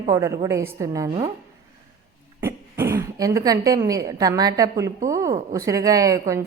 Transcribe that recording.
Powder కూడా వేస్తున్నాను. ఎందుకంటే టమాటా పులుపు, ఉసిరికాయ కొంచెం.